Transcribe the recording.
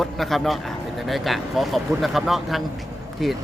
นะครับเนาะเป็นจังไดกะขอขอบคุณนะครับเนาะทางที่